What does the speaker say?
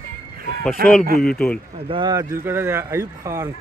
خوشحال به وي ټول. دا جوړ کړی دی ایوب خان.